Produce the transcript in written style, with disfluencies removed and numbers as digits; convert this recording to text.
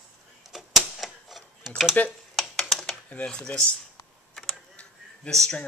And clip it. And then for this stringer.